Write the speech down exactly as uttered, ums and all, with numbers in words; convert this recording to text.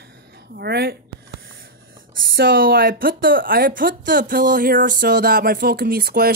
Alright. So I put the I put the pillow here so that my phone can be squished.